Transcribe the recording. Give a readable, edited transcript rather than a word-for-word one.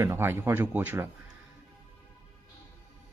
的话，一会儿就过去了。